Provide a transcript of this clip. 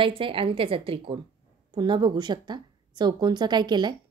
आहे आणि त्याचा त्रिकोण पुन्हा बघू शकता. चौकोनचा काय केला आहे?